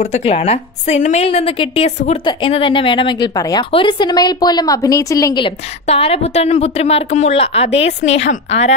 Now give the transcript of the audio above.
സുഹൃത്തുക്കളാണ്. സിനിമയിൽ നിന്ന് കിട്ടിയ സുഹൃത്ത് എന്ന് തന്നെ വേണമെങ്കിൽ പറയാം. ഒരു സിനിമയിൽ പോലും അഭിനയിച്ചില്ലെങ്കിലും താരപുത്രനും പുത്രിമാർക്കുമുള്ള അതേ സ്നേഹം.